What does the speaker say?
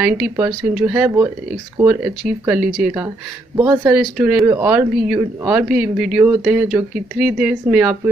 90% जो है वो स्कोर अचीव कर लीजिएगा। बहुत सारे स्टूडेंट और भी वीडियो होते हैं जो कि 3 डेज़ में आप।